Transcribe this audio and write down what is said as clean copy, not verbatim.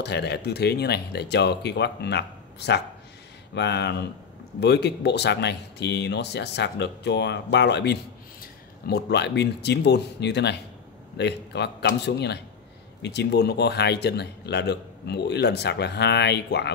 Thể để tư thế như này để chờ khi các bác nạp sạc. Và với cái bộ sạc này thì nó sẽ sạc được cho ba loại pin. Một loại pin 9V như thế này, đây các bác cắm xuống như này, pin 9V nó có hai chân này là được mỗi lần sạc là hai quả.